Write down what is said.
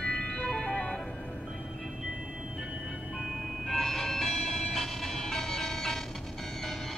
(no speech)